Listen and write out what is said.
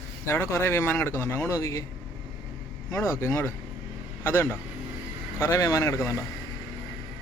അവിടെ കുറേ വിമാനം കിടക്കുന്നുണ്ടോ? അങ്ങോട്ട് നോക്കിക്കേ, ഇങ്ങോട്ട് നോക്ക്, ഇങ്ങോട്ട്. അത് കണ്ടോ, കുറേ വിമാനം കിടക്കുന്നുണ്ടോ?